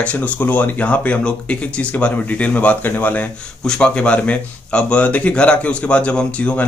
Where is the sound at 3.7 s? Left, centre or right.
Centre.